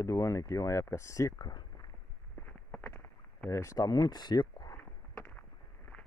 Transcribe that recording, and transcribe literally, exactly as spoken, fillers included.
Do ano aqui é uma época seca, é, está muito seco.